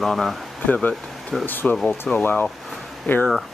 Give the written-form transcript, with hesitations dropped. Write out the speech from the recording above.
On a pivot to swivel to allow air.